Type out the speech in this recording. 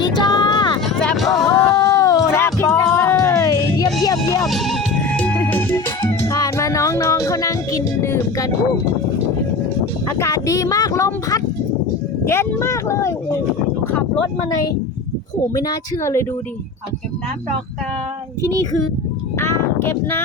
จ้า แซ่บ โอ้โหน่ากินจังเลย เยี่ยมเยี่ยมเยี่ยมผ่านมาน้องๆเขานั่งกินดื่มกันอู้อากาศดีมากลมพัด เย็นมากเลยโอ้ขับรถมาในโหไม่น่าเชื่อเลยดูดิ อ่างเก็บน้ำดอกกาย ที่นี่คืออ่างเก็บน้ำ